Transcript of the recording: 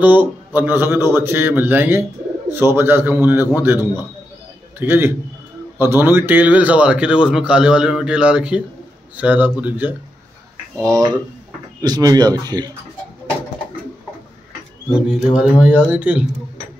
तो 1500 के दो बच्चे मिल जाएंगे, 150 का मुँह नहीं रखूँगा, दे दूंगा, ठीक है जी। और दोनों की टेल वेल सब आ रखी है, देखो उसमें काले वाले में भी टेल आ रखी है, शायद आपको दिख जाए, और इसमें भी आ रखी है, वो नीले वाले में भी आ गई टेल।